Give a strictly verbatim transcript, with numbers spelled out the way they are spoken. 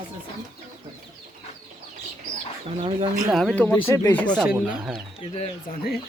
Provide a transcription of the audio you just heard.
কারণ আমি জানি না, আমি তোমার থেকে বেশি চাবো না, হ্যাঁ। এটা জানি।